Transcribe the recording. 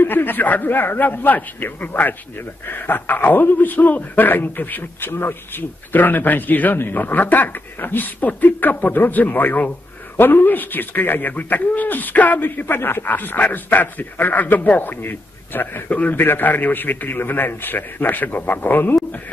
Właśnie, właśnie. A on wysunął rękę wśród ciemności. W stronę pańskiej żony. No tak. I spotyka po drodze moją. On mnie ściska, ja jego i tak ściskamy się, panie, przez parę stacji, aż do Bochni. Gdy latarnie oświetliły wnętrze naszego wagonu,